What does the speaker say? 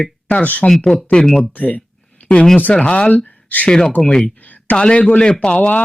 তার সম্পত্তির মধ্যে। ইউনূসের হাল সেরকমই, তালে গোলে পাওয়া।